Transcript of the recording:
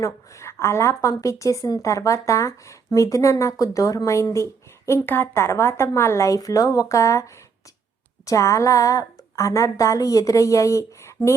అలా పంపించేసిన తర్వాత మిథున నాకు దూరమైంది. ఇంకా తర్వాత మా లైఫ్లో ఒక చాలా అనర్థాలు ఎదురయ్యాయి.